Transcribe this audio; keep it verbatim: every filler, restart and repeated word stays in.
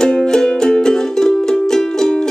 (no speech)